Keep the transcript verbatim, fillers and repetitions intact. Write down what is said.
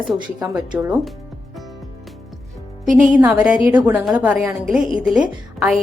സൂക്ഷിക്കാൻ പറ്റുള്ളൂ. പിന്നെ ഈ നവരരിയുടെ ഗുണങ്ങൾ പറയുകയാണെങ്കിൽ ഇതിൽ.